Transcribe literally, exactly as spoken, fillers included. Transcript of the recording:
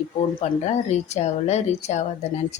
Phone பண்ணுறா, reach ஆகலை. Reach ஆகாத நினச்சி.